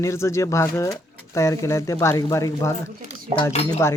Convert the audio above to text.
पनीरचं जे भाग तयार केलं आहे ते बारीक बारीक भाग दाजीने बारीक.